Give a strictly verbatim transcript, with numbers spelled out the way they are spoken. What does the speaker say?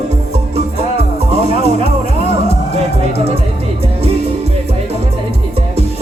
อ้าว เอาเดาเดาเดา ไปไปจะไปไหนสีแดงไปไปจะไปไหนสีแดง